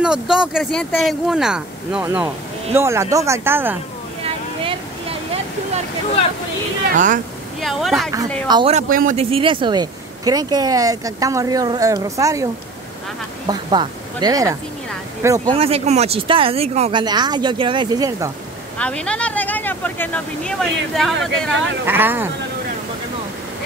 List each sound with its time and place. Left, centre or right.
0.0 s speech: centre
4.2 s a sound: right
6.9 s speech: right
7.6 s speech: centre
8.5 s speech: centre
8.7 s speech: right; by 12.4 s centre
13.5 s speech: centre
18.8 s speech: centre
21.8 s speech: centre